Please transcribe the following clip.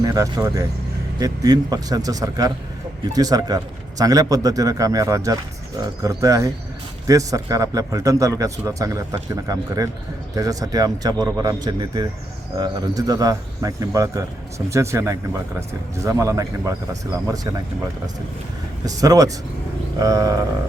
आणि राष्ट्रवादी आहे. हे तीन पक्षांचं सरकार, युती सरकार चांगल्या पद्धतीनं काम या राज्यात करतं आहे. तेच सरकार आपल्या फलटण तालुक्यातसुद्धा चांगल्या ताकदीनं काम करेल. त्याच्यासाठी आमच्याबरोबर आमचे नेते रणजितदादा नाईक निंबाळकर, समशेरसिंह नाईक निंबाळकर असतील, जिजामाला नाईक निंबाळकर असतील, अमरसिंह नाईक निंबाळकर असतील, हे सर्वच.